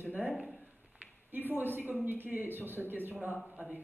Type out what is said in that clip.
Il faut aussi communiquer sur cette question-là avec